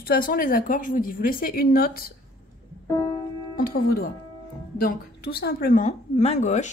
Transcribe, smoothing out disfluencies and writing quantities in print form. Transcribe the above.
De toute façon, les accords, je vous dis, vous laissez une note entre vos doigts. Donc, tout simplement, main gauche.